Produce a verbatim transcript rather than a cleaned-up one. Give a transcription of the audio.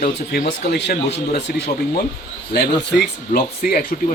এটা হচ্ছে famous collection, Bashundhara city shopping mall, level six, block C, একষট্টি।